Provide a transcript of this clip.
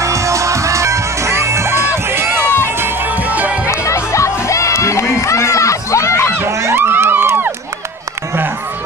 Did we say the Sleeping Giant would be open? Back.